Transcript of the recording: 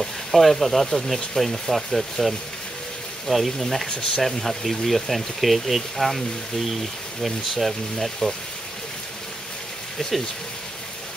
However, that doesn't explain the fact that, well, even the Nexus 7 had to be reauthenticated and the Win7 netbook. This is